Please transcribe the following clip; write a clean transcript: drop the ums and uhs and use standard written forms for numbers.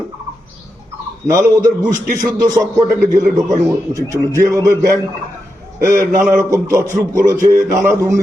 নাহলে ওদের গোষ্ঠী শুদ্ধ সব কটাকে জেলে ঢোকানো উচিত ছিল। যেভাবে ব্যাংক নানা রকম তছরূপ করেছে, নানা দুর্নীতি।